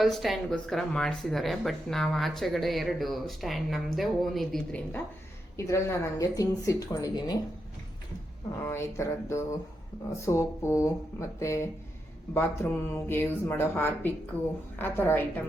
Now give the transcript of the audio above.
ಸ್ಟ್ಯಾಂಡ್ಗೋಸ್ಕರ ಮಾಡಿಸಿದ್ದಾರೆ. ಬಟ್ ನಾವು ಆಚೆಗಡೆ ಎರಡು ಸ್ಟ್ಯಾಂಡ್ ನಮ್ಮದೇ ಓನ್ ಇದ್ದಿದ್ರಿಂದ ಇದರಲ್ಲಿ ನಾನು ಹಂಗೆ ಥಿಂಗ್ಸ್ ಇಟ್ಕೊಂಡಿದ್ದೀನಿ. ಈ ಥರದ್ದು ಸೋಪು ಮತ್ತು ಬಾತ್ರೂಮ್ಗೆ ಯೂಸ್ ಮಾಡೋ ಹಾರ್ಪಿಕ್ಕು, ಆ ಥರ ಐಟಮ್.